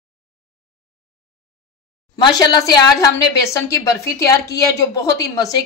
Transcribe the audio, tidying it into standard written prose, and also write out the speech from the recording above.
माशाल्लाह से आज हमने बेसन की बर्फी तैयार की है जो बहुत ही मज़े।